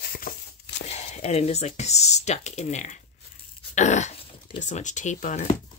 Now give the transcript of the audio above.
And it is like stuck in there. Ugh, there's so much tape on it.